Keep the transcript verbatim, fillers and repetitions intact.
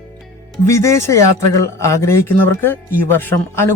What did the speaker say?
വിദേശ യാത്രകൾ ആഗ്രഹിക്കുന്നവർക്ക് ഈ വർഷം അനു.